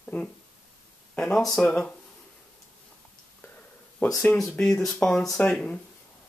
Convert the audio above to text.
And also what seems to be the Spawn Satan.